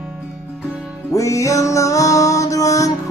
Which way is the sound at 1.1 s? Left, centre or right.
Left.